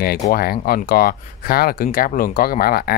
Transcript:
Nghề của hãng Encore khá là cứng cáp luôn, có cái mã là.